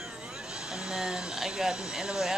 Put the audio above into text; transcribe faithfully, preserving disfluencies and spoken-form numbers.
And then I got an antibiotic.